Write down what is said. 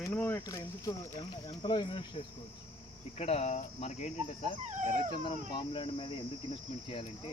Minimum ఇక్కడ ఎంతలో invest చేసుకోవచ్చు? ఇక్కడ మనకేంటంటే సార్, ఎర్రచందనం ఫామ్ ల్యాండ్ మీద ఎందుకు ఇన్వెస్ట్మెంట్ చేయాలంటే.